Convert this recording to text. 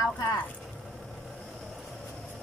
วค่ะ